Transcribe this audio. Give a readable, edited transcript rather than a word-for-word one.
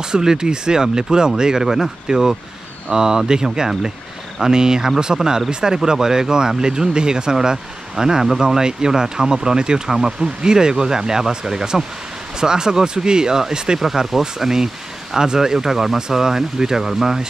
Possibilities चाहिँ हामीले पुरा हुँदै गरेको होइन, त्यो देख्यौँ क्या हामीले। अनि हाम्रो सपनाहरू बिस्तारै पुरा भइरहेको, हामीले जुन देखेका छौँ एउटा होइन, हाम्रो गाउँलाई एउटा ठाउँमा पुऱ्याउने, त्यो ठाउँमा पुगिरहेको चाहिँ हामीले आभास गरेका छौँ। सो आशा गर्छु कि यस्तै प्रकारको होस्। अनि आज एउटा घरमा छ होइन, दुईवटा घरमा।